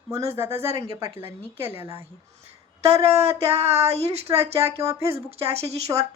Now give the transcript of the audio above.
मनोजदादा जरांगे पाटलांनी केलेला आहे. तर त्या इन्स्टाच्या किंवा फेसबुकच्या असे जी शॉर्ट.